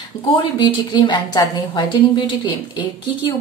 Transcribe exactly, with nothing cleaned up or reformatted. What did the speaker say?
Gauri beauty cream and Chandni whitening beauty cream এর কি কি।